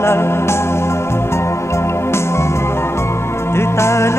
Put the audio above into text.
Từ ta.